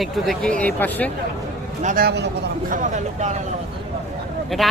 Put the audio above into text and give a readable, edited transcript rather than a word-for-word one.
একটু দেখি এই পাশে। না দেখাবো না কথা। এটা।